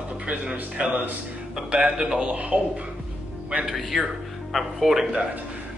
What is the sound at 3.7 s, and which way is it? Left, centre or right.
Speech, centre.